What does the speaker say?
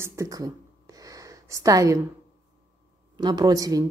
Тыквы. Ставим на противень.